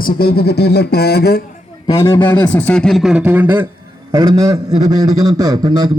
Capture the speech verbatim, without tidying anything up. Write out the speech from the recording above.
പശുക്കൾക്ക് കിട്ടിയിട്ടുള്ള ടാഗ് പാലേമാട് സൊസൈറ്റിയിൽ കൊടുത്തുകൊണ്ട് അവിടുന്ന് ഇത് മേടിക്കണം കേട്ടോ. പിണ്ണാക്ക്.